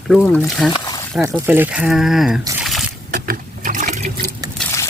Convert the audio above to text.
ร่วงนะคะราดลงไปเลยค่ะ